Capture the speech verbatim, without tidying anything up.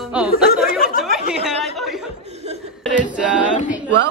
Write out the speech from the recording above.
Oh, I thought you were doing it. I thought you were. Well.